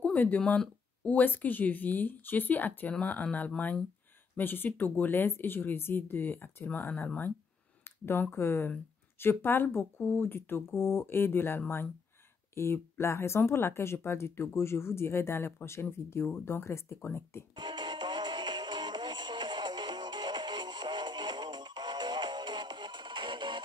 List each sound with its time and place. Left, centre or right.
0.0 s a sound: left
1.0 s speech: left
17.6 s music: right